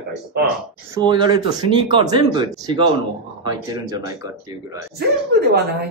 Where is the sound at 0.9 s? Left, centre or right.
Centre.